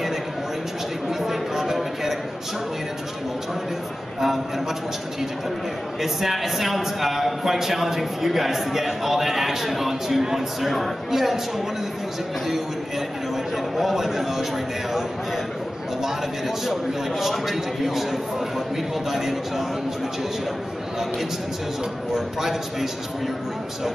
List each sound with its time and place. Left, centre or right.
1.2 s a sound: centre
5.9 s a man's voice: centre
13.7 s a man's voice: centre
16.0 s a man's voice: centre
22.1 s a man's voice: centre